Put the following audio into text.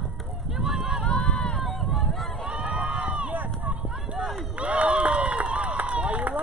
Why you